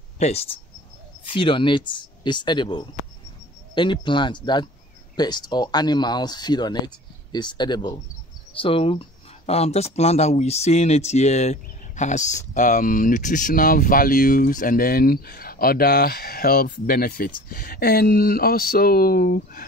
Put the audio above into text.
Pest feed on it is edible. Any plant that pest or animals feed on it is edible. So this plant that we seeing it here has nutritional values and then other health benefits, and also.